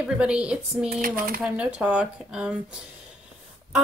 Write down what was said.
Everybody, it's me, long time no talk.